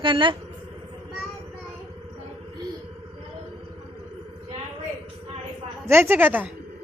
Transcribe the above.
काकांना जायचं का आता?